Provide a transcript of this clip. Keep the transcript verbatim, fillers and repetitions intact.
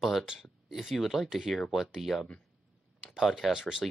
But if you would like to hear what the um, podcast for Sleep